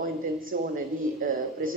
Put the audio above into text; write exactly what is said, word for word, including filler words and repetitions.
Ho intenzione di eh, presentare.